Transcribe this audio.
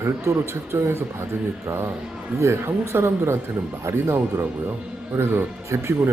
별도로 책정해서 받으니까 이게 한국 사람들한테는 말이 나오더라고요. 그래서 개피곤해.